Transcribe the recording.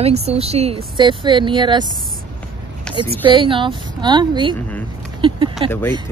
Having sushi Safeway near us. It's paying off, huh? We? Mm-hmm. The wait.